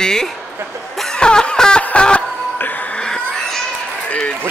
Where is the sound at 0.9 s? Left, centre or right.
Centre.